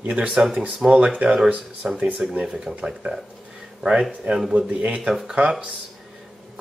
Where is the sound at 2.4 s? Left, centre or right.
Centre.